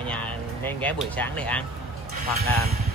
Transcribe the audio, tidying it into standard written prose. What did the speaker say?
Nhà nên ghé buổi sáng để ăn, hoặc là.